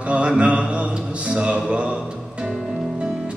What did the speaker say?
儚さは。